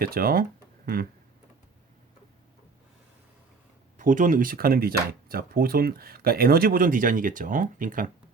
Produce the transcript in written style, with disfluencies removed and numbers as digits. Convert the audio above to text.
겠죠. 보존 의식하는 디자인. 자, 보존, 그러니까 에너지 보존 디자인이겠죠. 빈칸.